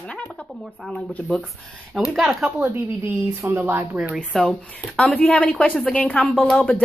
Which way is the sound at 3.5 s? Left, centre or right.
Right.